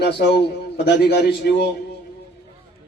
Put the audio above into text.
સૌ પદાધિકારીશ્રીઓ.